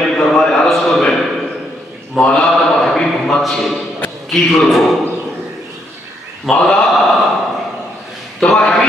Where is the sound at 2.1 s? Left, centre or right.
Centre.